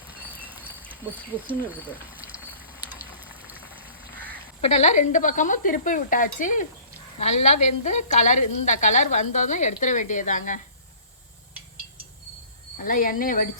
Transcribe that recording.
புஸ் புஸ்ன்னு இருக்குது. இப்போ நல்லா ரெண்டு பக்கமும் திருப்பி விட்டாச்சு. நல்லா வெந்து கலர், இந்த கலர் வந்ததும் எடுத்துட வேண்டியதாங்க. நல்லா எண்ணெயை வடிச்சு.